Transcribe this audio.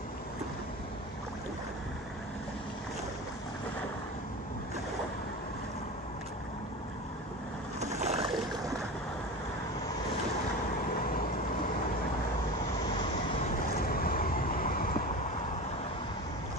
(no speech)